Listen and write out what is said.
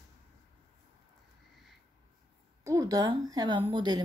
Burada hemen modelim.